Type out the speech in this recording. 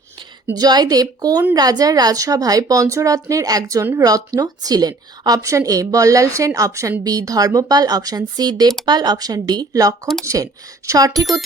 জয়দেব কোন রাজার রাজসভায় পঞ্চরত্নের একজন রত্ন ছিলেন? Option A Ballal Sen, option B Dharmapala, option C Devpal, option D Lakshman Sen. সঠিক।